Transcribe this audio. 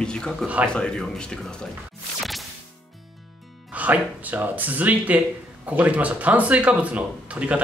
短く抑えるようにしてください。はい、じゃあ続いてここできました炭水化物の取り方。